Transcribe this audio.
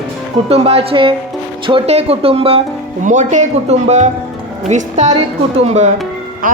कुटुंबाचे छोटे कुटुंब, मोठे कुटुंब, विस्तारित कुटुंब.